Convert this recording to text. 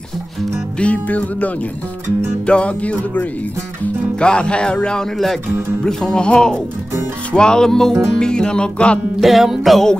Deep is the dungeon, dark is the grave. Got hair around it like bricks on a hog. Swallow more meat than a goddamn dog.